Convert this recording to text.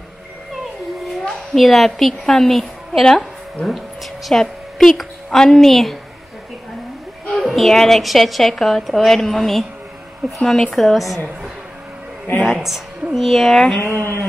Mila peek on me, you know? Hmm? She peek on me. Yeah, like she check out where the mommy. If mommy close. But yeah.